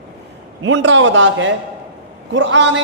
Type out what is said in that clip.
மூன்றாவதாக, குர்ஆனை